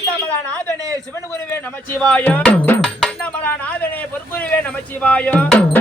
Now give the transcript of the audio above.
நாதனே சிவன் குருவே நமச்சிவாயம். அண்ணாமலா நாதனே பொற்குருவே நமச்சிவாயம்.